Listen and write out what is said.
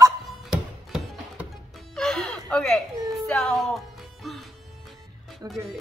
Okay, so. Okay.